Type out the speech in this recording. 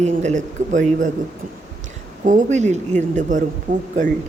காரியங்களுக்கு வழிவகுக்கும். கோவிலில் இருந்து வரும் பூக்கள்.